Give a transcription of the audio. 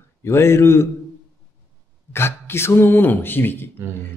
いわゆる楽器そのものの響き。